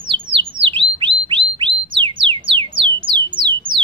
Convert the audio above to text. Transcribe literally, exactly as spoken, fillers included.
(no speech)